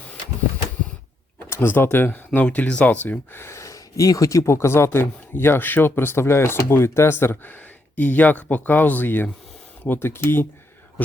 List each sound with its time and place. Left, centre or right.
1.5 s speech: left
3.3 s speech: left
5.4 s speech: left
7.1 s speech: left
9.8 s speech: left